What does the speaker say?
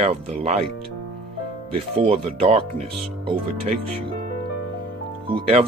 Have the light before the darkness overtakes you. Whoever